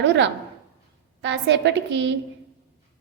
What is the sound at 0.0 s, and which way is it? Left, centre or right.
A woman's voice, right.